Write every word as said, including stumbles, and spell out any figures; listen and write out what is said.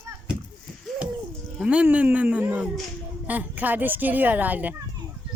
Mım mım mım mım mım. Heh, kardeş geliyor herhalde.